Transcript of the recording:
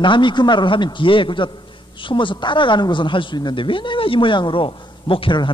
남이 그 말을 하면 뒤에 그저 숨어서 따라가는 것은 할 수 있는데 왜 내가 이 모양으로 목회를